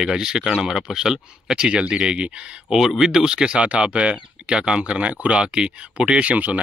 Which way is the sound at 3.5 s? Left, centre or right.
Right.